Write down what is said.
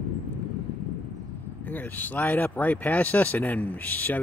They're going to slide up right past us and then shove